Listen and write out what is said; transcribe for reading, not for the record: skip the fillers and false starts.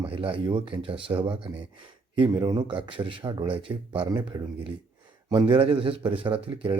महिला, युवक यांच्या सहभागाने ही मिरवणूक अक्षरशः डोळ्याचे पारणे फेडून गेली. मंदिराचे तसेच परिसरातील केलेल्या.